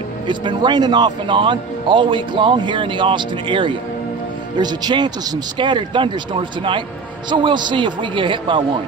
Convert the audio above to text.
It's been raining off and on all week long here in the Austin area. There's a chance of some scattered thunderstorms tonight, so we'll see if we get hit by one.